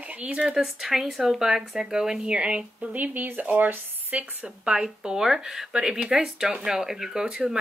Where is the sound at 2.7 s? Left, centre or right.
Right.